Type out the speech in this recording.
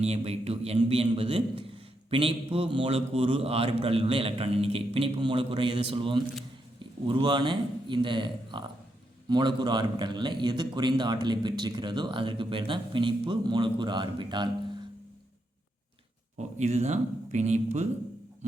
NA by 2. NB என்பது பிணைப்பு மூலக்கூறு ஆர்பிட்டாலில் உள்ள எலக்ட்ரான் எண்ணிக்கை. பிணைப்பு மூலக்கூறை எதை சொல்லுவோம்? உருவான இந்த மூலக்கூறு ஆர்பிட்டால்களில் எது குறைந்த ஆற்றலை பெற்றிருக்கிறதோ அதற்கு பேர் தான் பிணைப்பு மூலக்கூறு ஆர்பிட்டால். இதுதான் பிணைப்பு.